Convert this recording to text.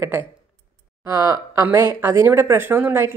ആ അമ്മേ, അതിനിവിടെ പ്രശ്നമൊന്നും ഉണ്ടായിട്ടില്ല.